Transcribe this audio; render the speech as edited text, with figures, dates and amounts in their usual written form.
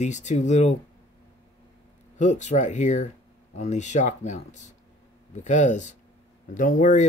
These two little hooks right here on these shock mounts, because don't worry.